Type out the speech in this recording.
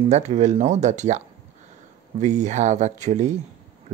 That we will know that, yeah, we have actually